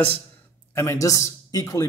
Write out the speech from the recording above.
I mean, this equally